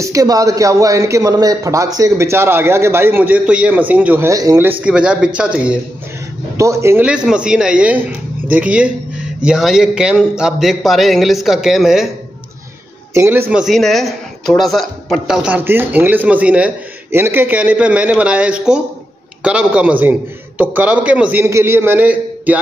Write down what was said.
इसके बाद क्या हुआ, इनके मन में फटाक से एक विचार आ गया कि भाई मुझे तो ये मशीन जो है इंग्लिश की बजाय बिच्छा चाहिए। तो इंग्लिश मशीन है ये, देखिए यहाँ ये कैम आप देख पा रहे हैं, इंग्लिश का कैम है, इंग्लिश मशीन है। थोड़ा सा पट्टा उतारते हैं, इंग्लिश मशीन है। इनके कहने पे मैंने बनाया इसको करब का मशीन। तो करब के मशीन के लिए मैंने क्या